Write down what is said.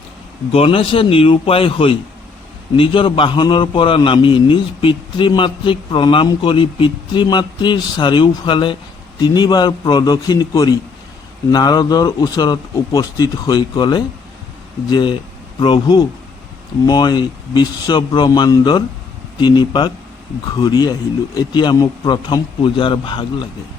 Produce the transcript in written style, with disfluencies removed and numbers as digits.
গণেশে নিৰুপায় হৈ নিজৰ বাহনৰ পৰা নামি নিজ পিতৃ মাতৃক প্ৰণাম কৰি পিতৃ মাতৃৰ চাৰিওফালে তিনিবাৰ প্ৰদক্ষিণ কৰি নাৰদৰ ওচৰত উপস্থিত হৈ ক'লে যে প্ৰভু, মই বিশ্বব্ৰহ্মাণ্ডৰ তিনিপাক ঘূৰি আহিলোঁ, এতিয়া মোক প্ৰথম পূজাৰ ভাগ লাগে।